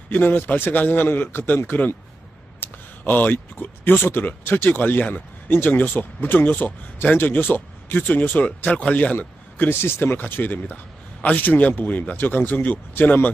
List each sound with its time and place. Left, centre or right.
0.1 s speech: left
2.6 s speech: left